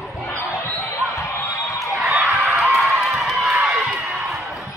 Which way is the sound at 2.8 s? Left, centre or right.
Centre.